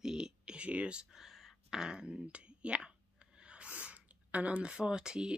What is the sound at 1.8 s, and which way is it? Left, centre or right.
Speech, centre.